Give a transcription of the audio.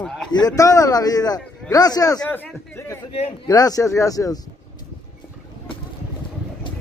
Y de toda la vida. Gracias. Sí, que estés bien. Gracias, gracias.